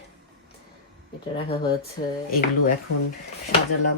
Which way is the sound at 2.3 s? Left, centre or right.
Left.